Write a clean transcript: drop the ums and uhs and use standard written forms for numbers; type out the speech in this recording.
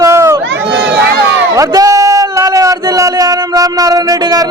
వర్ధిల్లాలి, వర్ధిల్లాలి ఆనం రామనారాయణ రెడ్డి గారి.